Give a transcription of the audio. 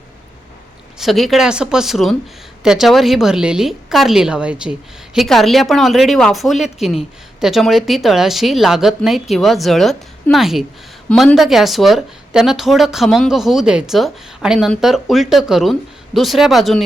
सगळीकडे असं पसरून त्याच्यावर ही भरलेली कारली लावायची. ही कारली आपण ऑलरेडी वाफवलीत की नाही, त्याच्यामुळे ती तळाशी लागत नाहीत किंवा जळत नाहीत. मंद गॅसवर त्यांना थोडं खमंग होऊ द्यायचं आणि नंतर उलटं करून दुसऱ्या बाजूने.